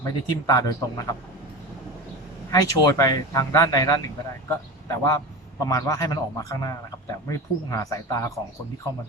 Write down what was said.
ไม่ได้ทิ่มตาโดยตรงนะครับ ให้โชยไปทางด้านใดด้านหนึ่งก็ได้ ก็แต่ว่าประมาณว่าให้มันออกมาข้างหน้านะครับ แต่ไม่พุ่งหาสายตาของคนที่เข้ามา